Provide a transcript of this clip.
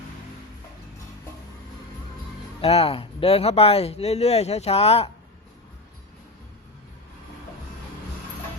เดินเข้าไปเรื่อยๆช้าๆ